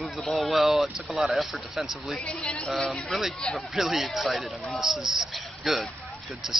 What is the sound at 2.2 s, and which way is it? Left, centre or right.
Speech, left.